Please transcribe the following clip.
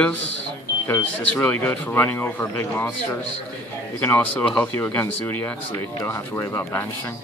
Because it's really good for running over big monsters. It can also help you against Zoodiac, so you don't have to worry about banishing.